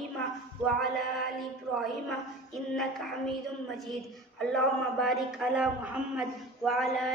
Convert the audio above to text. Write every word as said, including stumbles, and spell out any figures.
وعلى آل إبراهيم إنك حميد مجيد. اللهم بارك على محمد وعلى.